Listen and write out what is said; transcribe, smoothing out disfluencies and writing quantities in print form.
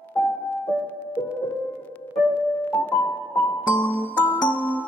(no speech)